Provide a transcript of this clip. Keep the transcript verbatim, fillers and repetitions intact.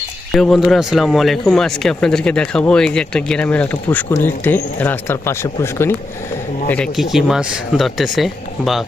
প্রিয় বন্ধুরা, আসসালামু আলাইকুম। আজকে আপনাদেরকে দেখাবো এই যে একটা গ্রামের একটা পুষ্করিণীতে, রাস্তার পাশে পুষ্করিণী, এটা কি কি মাছ ধরতেছে বা।